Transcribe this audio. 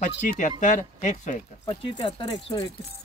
25 73 101۔ 25 73 101۔